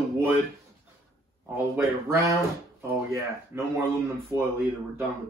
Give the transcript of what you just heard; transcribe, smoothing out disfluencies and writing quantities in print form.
Wood all the way around. Oh yeah, no more aluminum foil either. We're done with